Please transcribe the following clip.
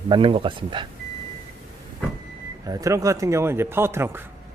맞는 것 같습니다. 트렁크 같은 경우는 이제 파워 트렁크.